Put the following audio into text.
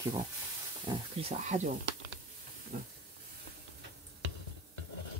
그래서 아주.